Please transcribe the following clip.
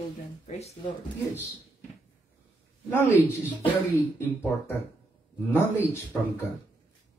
Children. Praise the Lord. Yes. Knowledge is very important. Knowledge from God.